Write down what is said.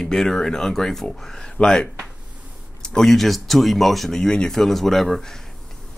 Bitter and ungrateful. Like, or you just too emotional, you in your feelings, whatever.